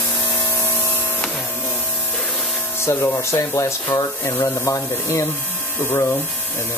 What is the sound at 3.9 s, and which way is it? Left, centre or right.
Speech, left.